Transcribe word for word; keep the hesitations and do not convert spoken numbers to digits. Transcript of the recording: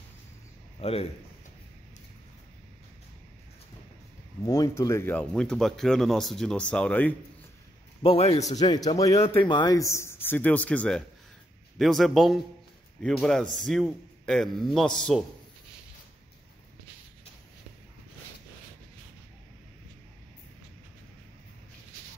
Olha aí. Muito legal, muito bacana o nosso dinossauro aí. Bom, é isso, gente. Amanhã tem mais, se Deus quiser. Deus é bom e o Brasil é nosso.